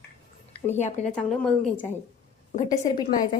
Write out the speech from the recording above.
आणि हे आपल्याला चांगलं मळून घ्यायचं आहे. घट्टसर पीठ मळायचं आहे.